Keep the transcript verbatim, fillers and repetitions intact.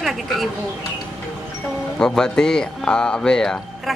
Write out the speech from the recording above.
Lagi ke ibu. Oh, berarti uh, apa ya?